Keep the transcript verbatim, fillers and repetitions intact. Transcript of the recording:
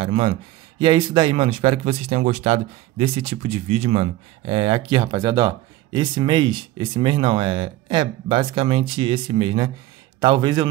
Mano. E é isso daí, mano. Espero que vocês tenham gostado desse tipo de vídeo, mano. É, aqui, rapaziada, ó. Esse mês, esse mês não, é, é basicamente esse mês, né? Talvez eu